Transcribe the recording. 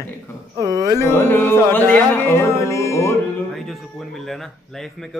देखो ओलू बोल दिया ना, ओलू ओलू। भाई जो सुकून मिल रहा है ना लाइफ में।